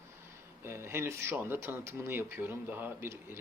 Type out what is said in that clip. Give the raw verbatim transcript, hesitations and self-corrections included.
E, henüz şu anda tanıtımını yapıyorum. Daha bir